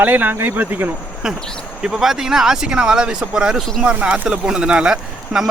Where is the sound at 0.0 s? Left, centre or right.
Right.